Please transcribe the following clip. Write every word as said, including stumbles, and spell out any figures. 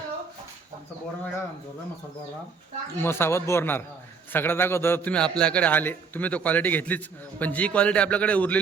आमचा बोरणार का आमचा मसाला बोरणार. मसावत बोरनारे. सगळ्यात अगोदर तुम्ही आपल्याकडे आले, तुम्ही तो क्वालिटी घेतलीच, पण जी क्वालिटी आपल्याकडे उरलेली.